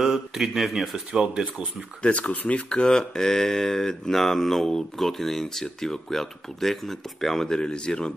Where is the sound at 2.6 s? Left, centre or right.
Centre.